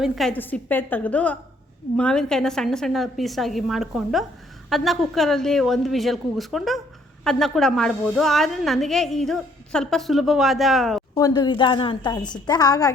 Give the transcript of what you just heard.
ಮಾವಿನಕಾಯ್ದು ಸಿಪ್ಪೆ ತೆಗೆದು ಮಾವಿನಕಾಯಿನ ಸಣ್ಣ ಸಣ್ಣ ಪೀಸಾಗಿ ಮಾಡಿಕೊಂಡು ಅದನ್ನ ಕುಕ್ಕರಲ್ಲಿ ಒಂದು ವಿಷಲ್ ಕೂಗಿಸ್ಕೊಂಡು ಅದನ್ನ ಕೂಡ ಮಾಡ್ಬೋದು. ಆದರೆ ನನಗೆ ಇದು ಸ್ವಲ್ಪ ಸುಲಭವಾದ ಒಂದು ವಿಧಾನ ಅಂತ ಅನಿಸುತ್ತೆ. ಹಾಗಾಗಿ.